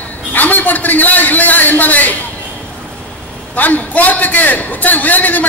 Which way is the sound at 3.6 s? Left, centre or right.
Left.